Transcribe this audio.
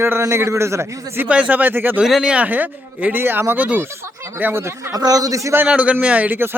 Negative video চালায়, সিপাই সাপাই থেকে ধরে নিয়ে আসে, এডি আমাকে দোষ, এডি আমাকে দোষ। আপনারা যদি সিপাই না ঢুকেন মিয়া, এডি কেউ।